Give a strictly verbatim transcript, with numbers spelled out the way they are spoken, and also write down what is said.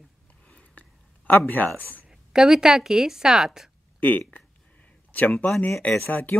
अभ्यास। कविता के साथ। एक, चंपा ने ऐसा क्यों?